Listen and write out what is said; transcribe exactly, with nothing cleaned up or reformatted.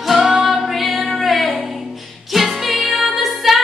Pouring rain, kiss me on the side.